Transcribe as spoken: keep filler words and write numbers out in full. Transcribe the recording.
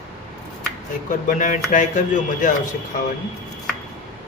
એકવાર બનાવીને ટ્રાય કરજો, મજા આવશે ખાવાની.